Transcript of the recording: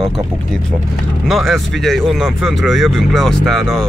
A kapuk nyitva. Na ez figyelj, onnan föntről jövünk le, aztán a